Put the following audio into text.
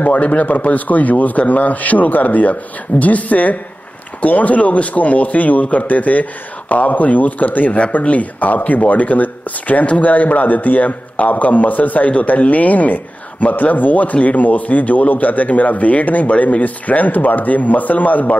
Body building purpose इसको use करना शुरू कर दिया, जिससे कौन से लोग इसको मोस्टली यूज करते थे। आपको यूज करते ही रैपिडली आपकी बॉडी के अंदर स्ट्रेंथ वगैरह ये बढ़ा देती है, आपका मसल साइज होता है लीन में, मतलब वो एथलीट मोस्टली जो लोग चाहते हैं कि मेरा वेट नहीं बढ़े, मेरी स्ट्रेंथ बढ़ जाए, मसल मास बढ़।